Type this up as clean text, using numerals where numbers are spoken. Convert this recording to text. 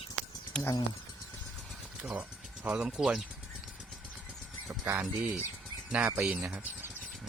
ยัง ก็พอสมควร กับการที่น่าปีนนะครับ